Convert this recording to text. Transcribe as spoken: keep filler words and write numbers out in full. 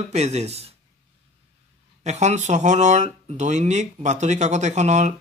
Pages. এখন চহৰৰ দৈনিক বাতৰি কাকত এখনৰ।